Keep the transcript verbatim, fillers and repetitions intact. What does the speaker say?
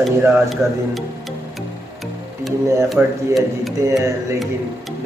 नहीं रहा आज का दिन। टीम ने एफर्ट किया, जीते हैं, लेकिन।